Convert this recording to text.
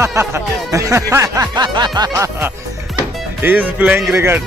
He is playing cricket.